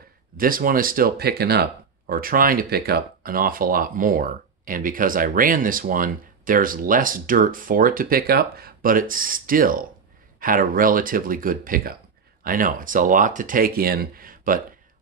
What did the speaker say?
This one is still picking up, or trying to pick up an awful lot more. And because I ran this one, there's less dirt for it to pick up, but it still had a relatively good pickup. I know it's a lot to take in, but